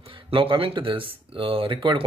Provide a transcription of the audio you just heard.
Now coming to this required.